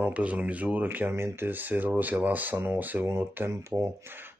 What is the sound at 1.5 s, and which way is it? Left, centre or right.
Speech, right.